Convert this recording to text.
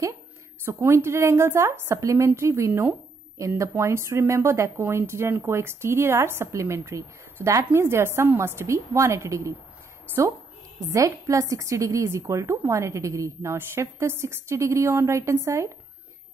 Okay, so cointerior angles are supplementary. We know in the points to remember that cointerior and coexterior are supplementary. So that means their sum must be 180 degree. So Z plus 60 degree is equal to 180 degree. Now shift the 60 degree on right hand side.